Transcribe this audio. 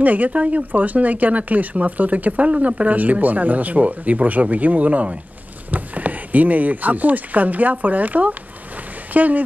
Ναι, για το Άγιον Φως, ναι, για να κλείσουμε αυτό το κεφάλαιο, να περάσουμε σε άλλα λοιπόν, να σας πω, η προσωπική μου γνώμη είναι η εξής. Ακούστηκαν διάφορα εδώ. Ποια είναι η